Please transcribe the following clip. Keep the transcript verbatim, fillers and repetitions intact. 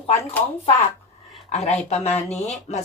ขวัญของฝาก อะไรประมาณนี้มา